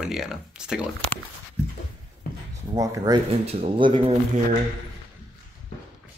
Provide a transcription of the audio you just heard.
Indiana. Let's take a look. So we're walking right into the living room here.